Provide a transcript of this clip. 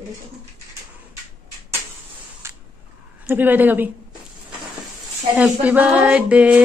Happy birthday Gabi. Happy birthday.